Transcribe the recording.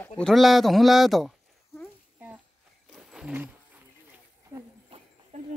वो थोड़ा लाया तो हूँ लाया तो।